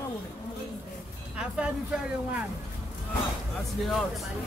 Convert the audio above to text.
Afẹ́nifẹ́re one. As e dey hot.